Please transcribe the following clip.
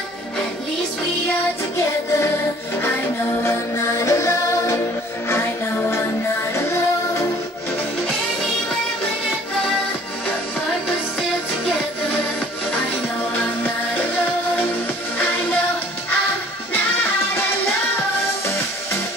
At least we are together. I know I'm not alone. I know I'm not alone. Anywhere, whenever, apart but still together. I know I'm not alone. I know I'm not alone.